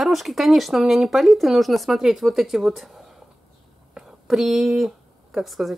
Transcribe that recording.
Дорожки, конечно, у меня не политы, нужно смотреть вот эти вот